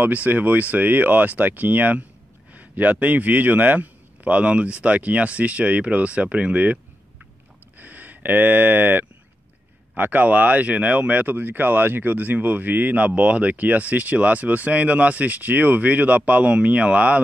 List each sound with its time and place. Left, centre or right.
0.0 s speech: right
7.8 s speech: right